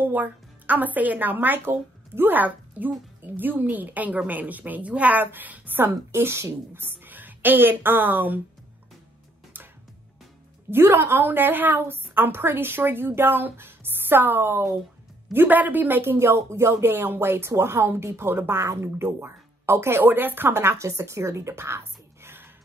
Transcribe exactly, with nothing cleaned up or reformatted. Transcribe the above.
I'm gonna say it now, Michael, you have, you, you need anger management. You have some issues. And, um, you don't own that house. I'm pretty sure you don't. So you better be making your, your damn way to a Home Depot to buy a new door. Okay? Or that's coming out your security deposit.